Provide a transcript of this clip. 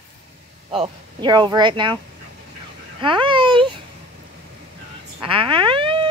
Oh, you're over it now? Hi. Hi.